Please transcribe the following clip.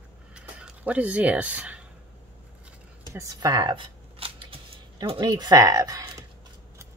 What is this? That's 5. Don't need 5.